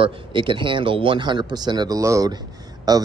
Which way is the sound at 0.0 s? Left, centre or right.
Centre.